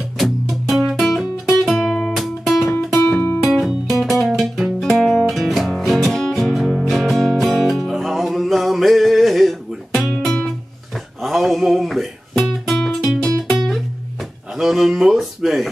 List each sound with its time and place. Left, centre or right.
0.2 s music: centre
3.0 s music: left
3.4 s music: centre
14.6 s a sound: centre